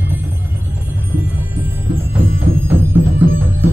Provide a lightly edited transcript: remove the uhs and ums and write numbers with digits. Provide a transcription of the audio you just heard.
(no speech)